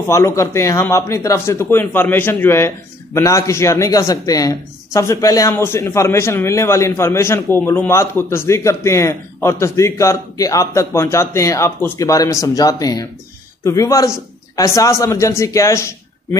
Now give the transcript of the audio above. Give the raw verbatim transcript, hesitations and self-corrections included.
Follow करते हैं। हम अपनी तरफ से तो कोई इन्फॉर्मेशन जो है बना के शेयर नहीं कर सकते हैं। सबसे पहले हम उस इंफॉर्मेशन, मिलने वाली इंफॉर्मेशन को, मालूमात को तस्दीक करते हैं और तस्दीक करके आप तक पहुंचाते हैं, आपको उसके बारे में समझाते हैं। तो व्यूवर्स, एहसास इमरजेंसी कैश।